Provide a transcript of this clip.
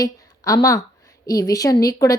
అమ్మా, ఈ విషయం నీకు కూడా.